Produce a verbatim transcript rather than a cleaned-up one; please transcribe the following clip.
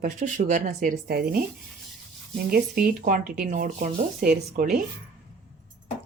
ಅಷ್ಟು ಶುಗರ್ನ ಸೇರಿಸ್ತಾ ಇದ್ದೀನಿ. ನಿಮಗೆ ಸ್ವೀಟ್ ಕ್ವಾಂಟಿಟಿ ನೋಡಿಕೊಂಡು ಸೇರಿಸ್ಕೊಳ್ಳಿ.